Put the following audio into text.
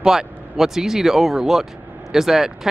But what's easy to overlook is that